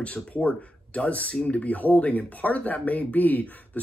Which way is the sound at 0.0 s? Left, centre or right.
Left.